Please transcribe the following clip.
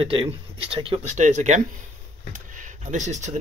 To do is take you up the stairs again, and this is to the